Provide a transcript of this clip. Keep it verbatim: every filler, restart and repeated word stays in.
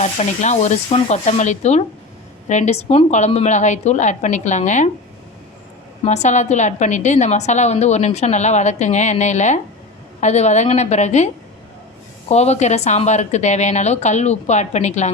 Add பண்ணிக்கலாம். ஒரு spoon கொத்தமல்லி தூள், ரெண்டு ஸ்பூன் குழம்பு மிளகாய் தூள் ஆட் பண்ணிக்கலாங்க. மசாலா தூள் ஆட் பண்ணிவிட்டு இந்த மசாலா வந்து ஒரு நிமிஷம் நல்லா வதக்குங்க எண்ணெயில். அது வதங்கின பிறகு கோவக்கீரை சாம்பாருக்கு தேவையான அளவு கல் உப்பு ஆட் பண்ணிக்கலாங்க.